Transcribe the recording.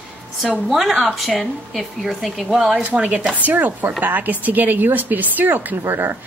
So one option, if you're thinking, well, I just want to get that serial port back, is to get a USB to serial converter.